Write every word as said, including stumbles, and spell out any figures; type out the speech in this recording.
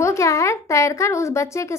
वो क्या है, तैरकर उस बच्चे के।